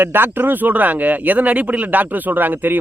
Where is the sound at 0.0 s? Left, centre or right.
Right.